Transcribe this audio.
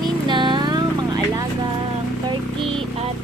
Ng mga alagang turkey at